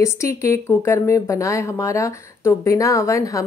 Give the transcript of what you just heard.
Tasty cake cooker में बनाए हमारा, तो बिना अवन हम।